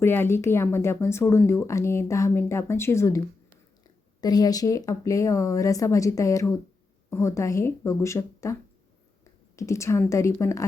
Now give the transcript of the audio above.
उकळी आली की यामध्ये आपण सोडून देऊ आणि 10 मिनटं आपण शिजू देऊ. तर हे असे आपले रसाभाजी तयार होत आहे. बघू शकता किती छान तरी पण.